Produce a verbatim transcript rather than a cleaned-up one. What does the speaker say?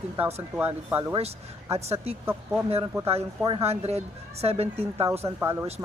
thousand two hundred followers. At sa TikTok po, meron po tayong four hundred seventeen thousand followers.